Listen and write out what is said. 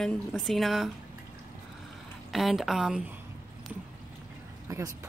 Messina, and I guess.